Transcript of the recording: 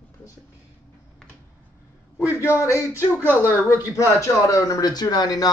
We've got a two-color rookie patch auto number to 299.